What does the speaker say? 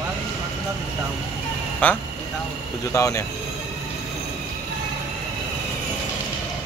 Paling maksimal 7 tahun. Hah? 7 tahun. 7 tahun ya?